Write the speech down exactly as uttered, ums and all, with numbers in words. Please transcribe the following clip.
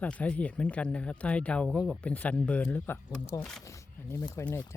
ทราบสาเหตุเหมือนกันนะครับถ้าให้เดาเขาบอกเป็น sunburn หรือเปล่าผมก็อันนี้ไม่ค่อยแน่ใจ.